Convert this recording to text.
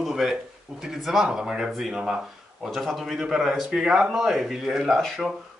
Dove utilizzavamo da magazzino, ma ho già fatto un video per spiegarlo e vi lascio.